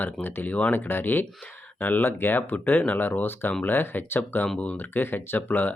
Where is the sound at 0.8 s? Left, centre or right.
Left.